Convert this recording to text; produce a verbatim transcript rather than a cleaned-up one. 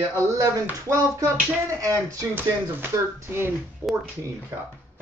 eleven twelve Cup tin and two tins of thirteen fourteen Cup.